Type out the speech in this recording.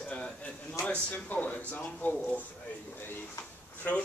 A nice simple example of a